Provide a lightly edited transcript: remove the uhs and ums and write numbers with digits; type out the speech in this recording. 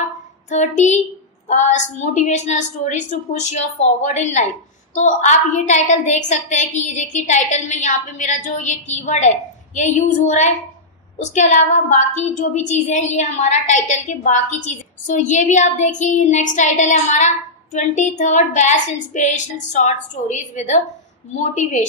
30 motivational stories to push your forward in life. तो आप ये टाइटल देख सकते हैं कि ये देखिए टाइटल में यहाँ पे मेरा जो ये कीवर्ड है ये यूज हो रहा है। उसके अलावा बाकी जो भी चीज़ें हैं ये हमारा टाइटल के बाकी चीज़ें। सो ये भी आप देखिए, ये नेक्स्ट टाइटल है हमारा 23rd best inspiration short stories with motivation.